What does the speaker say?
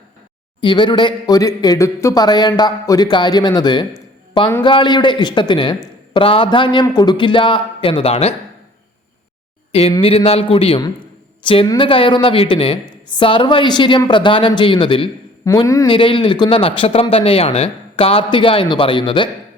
ഇവരുടെ ഒരു എടുത്തു പറയേണ്ട ഒരു കാര്യമെന്നത് പങ്കാളിയുടെ ഇഷ്ടത്തിന് പ്രാധാന്യം കൊടുക്കില്ല എന്നതാണ്. എന്നിരുന്നാൽ കൂടിയും ചെന്ന് കയറുന്ന വീട്ടിന് സർവ ഐശ്വര്യം പ്രദാനം ചെയ്യുന്നതിൽ മുൻനിരയിൽ നിൽക്കുന്ന നക്ഷത്രം തന്നെയാണ് കാർത്തിക എന്ന് പറയുന്നത്.